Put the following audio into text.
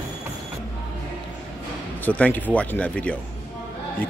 So thank you for watching that video. You